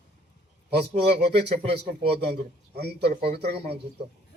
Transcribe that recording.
పసుపు పోతే చెప్పులు వేసుకొని పోవద్దు అందరూ, అంత పవిత్రంగా మనం చూస్తాం.